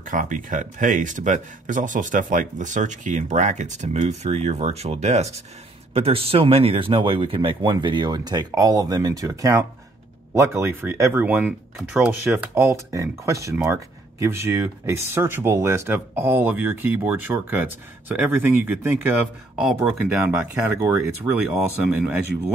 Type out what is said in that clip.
Copy, cut, paste, but there's also stuff like the search key in brackets to move through your virtual desks. But there's so many, there's no way we can make one video and take all of them into account. Luckily for everyone, Control, Shift, Alt, and question mark gives you a searchable list of all of your keyboard shortcuts. So everything you could think of, all broken down by category. It's really awesome. And as you